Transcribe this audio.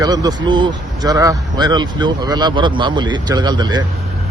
ಕೆಲವೊಂದು ಫ್ಲೂ, ಜ್ವರ, viral flu ಅವೆಲ್ಲ ಬರೋದು ಮಾಮೂಲಿ ಚಳಿಗಾಲದಲ್ಲಿ.